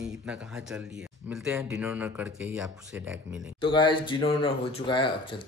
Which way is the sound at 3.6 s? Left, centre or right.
Centre.